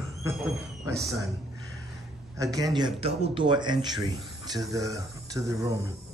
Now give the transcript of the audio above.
My son. Again, you have double door entry to the room.